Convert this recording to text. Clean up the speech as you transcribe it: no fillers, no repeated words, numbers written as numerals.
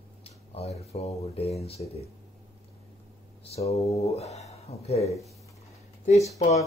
Airflow density. So okay, this was.